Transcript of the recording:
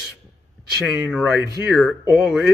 Chain right here, all it